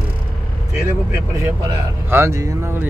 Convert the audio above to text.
تیرے کول پیپر شیپر ہے؟ ہاں جی، ایہناں کول۔